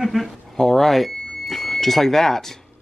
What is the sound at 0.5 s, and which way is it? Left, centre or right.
Speech, centre.